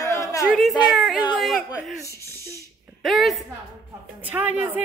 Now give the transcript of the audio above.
Judy's hair is like, there's Tanya's hair.